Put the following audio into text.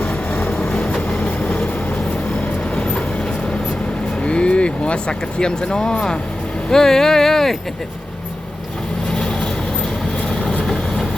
เฮ้ยหัวสักกระเทียมซะเนาะเฮ้ยเฮ้ยเฮ้ย